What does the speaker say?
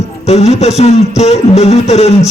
पहिलीपासून ते नववीपर्यंत.